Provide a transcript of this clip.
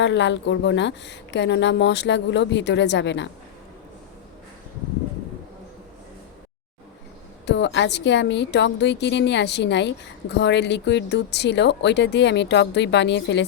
আর লাল করব না, কেননা মশলাগুলো ভিতরে যাবে না। তো আজকে আমি টক দই কিনে নিয়ে আসি নাই, ঘরে লিকুইড দুধ ছিল, ওইটা দিয়ে আমি টক দই বানিয়ে ফেলেছি।